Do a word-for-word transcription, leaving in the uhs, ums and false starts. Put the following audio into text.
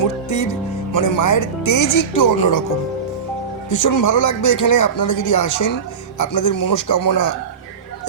মূর্তির মানে মায়ের তেজই একটু অন্যরকম। ভীষণ ভালো লাগবে এখানে আপনারা যদি আসেন, আপনাদের মনস্কামনা।